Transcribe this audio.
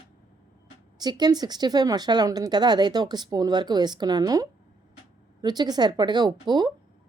Chicken 65 masala ఉంటుంది కదా, అదైతే ఒక స్పూన్ వరకు వేసుకున్నాను. రుచికి సరిపడగా ఉప్పు.